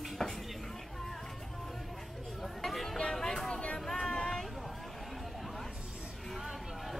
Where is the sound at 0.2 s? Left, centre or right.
Centre.